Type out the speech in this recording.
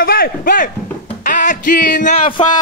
Vai, vai! Aqui na